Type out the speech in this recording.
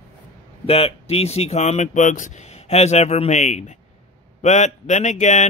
that DC Comic Books has ever made. But then again,